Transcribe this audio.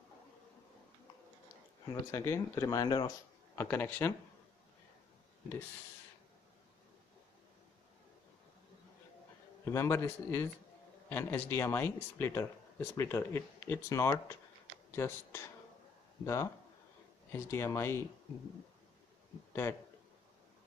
And once again, the reminder of a connection. This, remember, this is an HDMI splitter. It's not just the HDMI that.